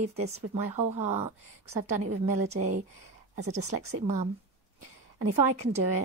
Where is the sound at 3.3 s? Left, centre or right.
Right.